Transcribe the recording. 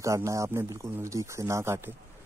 काटना है आपने, बिल्कुल नज़दीक से ना काटे।